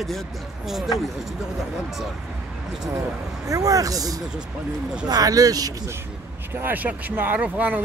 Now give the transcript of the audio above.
Iwa ixeṣṣ. Maɛlic, cek ɣac aqc meɛruf ɣaneɣ.